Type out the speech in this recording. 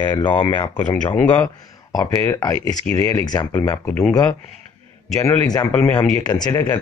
Law मैं आपको समझाऊंगा और फिर इसकी रियल एग्जांपल मैं आपको दूंगा। जनरल एग्जांपल में हम ये कंसिडर करते।